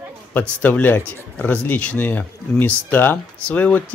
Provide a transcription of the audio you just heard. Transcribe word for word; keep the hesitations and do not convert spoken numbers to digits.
Подставлять различные места своего тела.